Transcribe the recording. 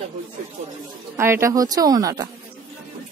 আর এটা হচ্ছে ওড়নাটা।